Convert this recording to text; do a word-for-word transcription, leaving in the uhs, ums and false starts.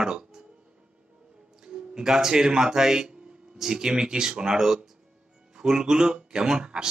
রোদ। গাছের মাথায় ঝিকিমিকি সোনারোদ, ফুলগুলো কেমন হাসছে।